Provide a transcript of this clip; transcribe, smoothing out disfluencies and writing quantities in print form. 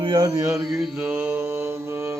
Yar yar gül olur.